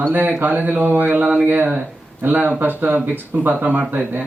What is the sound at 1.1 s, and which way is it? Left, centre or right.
Speech, right.